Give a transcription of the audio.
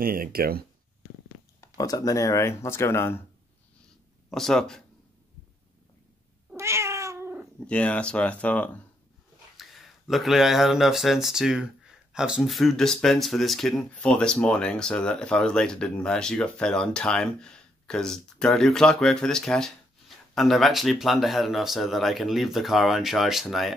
There you go. What's happening here, eh? What's going on? What's up? Yeah, that's what I thought. Luckily, I had enough sense to have some food dispensed for this kitten for this morning, so that if I was late, it didn't matter. She got fed on time, because gotta do clockwork for this cat. And I've actually planned ahead enough so that I can leave the car on charge tonight.